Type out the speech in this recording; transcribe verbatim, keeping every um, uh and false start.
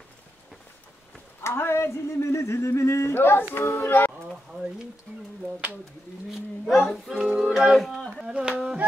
आहै झिलिमिली झिलिमिली। आहै फुलको झिलिमिली।